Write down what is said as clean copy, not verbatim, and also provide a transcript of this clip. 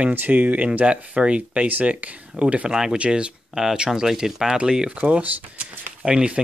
Too in-depth, very basic, all different languages, translated badly, of course. Only thing